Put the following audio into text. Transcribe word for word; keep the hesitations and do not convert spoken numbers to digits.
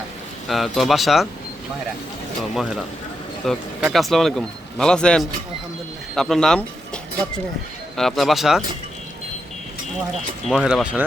আহ, তোমার বাসা? মহেরা। ও, মহেরা। তো কাকা আসসালামু আলাইকুম, ভালো আছেন? আলহামদুলিল্লাহ। আপনার নাম? বাচ্চা। আর আপনার বাসা? মহেরা। মহেরা বাসা না?